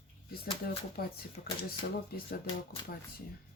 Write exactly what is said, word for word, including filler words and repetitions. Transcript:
Після деокупації. Покажи село після деокупації.